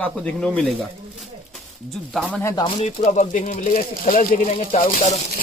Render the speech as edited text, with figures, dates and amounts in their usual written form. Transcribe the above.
आपको देखने को मिलेगा। जो दामन है, दामन में भी पूरा वर्क देखने को मिलेगा। इसके कलर देखे जाएंगे चारों चारों।